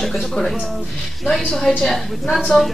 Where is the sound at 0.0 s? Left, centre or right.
Centre.